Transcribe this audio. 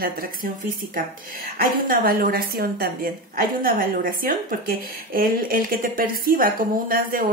La atracción física. Hay una valoración también, hay una valoración porque el que te perciba como un as de oro.